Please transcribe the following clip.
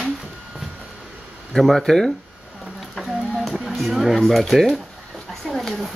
頑張ってる？頑張って。汗が出る。